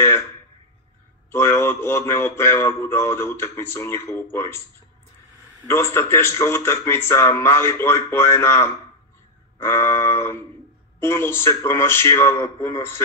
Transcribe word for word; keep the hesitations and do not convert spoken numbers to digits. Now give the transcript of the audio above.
To je odnelo prevagu da ode utakmica u njihovu korist. Dosta teška utakmica, mali broj poena, puno se promašivalo, puno se